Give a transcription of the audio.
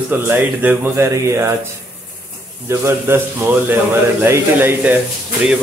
तो लाइट जगमगा रही है आज, जबरदस्त माहौल है हमारे, लाइट ही लाइट है। प्रिय।